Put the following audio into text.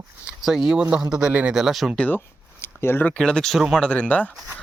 So ಈ ಒಂದು ಹಂತದಲ್ಲಿ ಏನಿದೆಯಲ್ಲ ಶುಂಠಿದು ಎಲ್ಲರೂ ಕೀಳೋದಕ್ಕೆ ಶುರು ಮಾಡೋದ್ರಿಂದ.